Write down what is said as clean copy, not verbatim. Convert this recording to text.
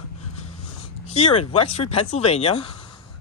Here in Wexford, Pennsylvania.